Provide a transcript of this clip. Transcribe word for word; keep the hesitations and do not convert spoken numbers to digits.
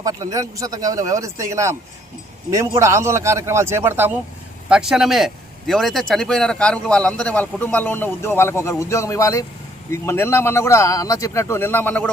పట్ల నిరంకుశతంగా వ్యవహరిస్తే గిన మేము కూడా ఆందోళన కార్యక్రమాలు చేపడతాము. తక్షణమే ఎవరైతే చనిపోయినారో కార్మికులు, వాళ్ళందరినీ వాళ్ళ కుటుంబాల్లో ఉన్న ఉద్యోగం వాళ్ళకు ఒక ఉద్యోగం ఇవ్వాలి. నిన్న మొన్న కూడా అన్న చెప్పినట్టు నిన్న మొన్న కూడా.